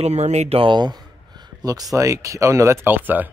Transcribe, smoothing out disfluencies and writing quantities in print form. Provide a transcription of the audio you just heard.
Little Mermaid doll. Looks like, oh no, that's Elsa.